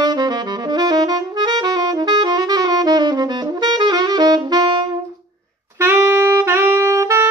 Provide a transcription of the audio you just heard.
(no speech)